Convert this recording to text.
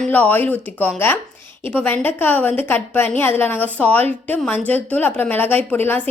Oil ஊற்றிக்கோங்க. இப்போ வெண்டைக்காய் வந்து கட் பண்ணி அதில் நாங்கள் சால்ட்டு, மஞ்சள் தூள், அப்புறம் மிளகாய் பொடிலாம்.